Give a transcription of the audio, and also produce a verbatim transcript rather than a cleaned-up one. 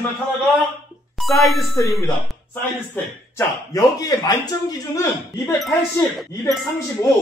하나가 side step입니다. Side step. 자, 여기에 만점 기준은 이백팔십, 이백삼십오.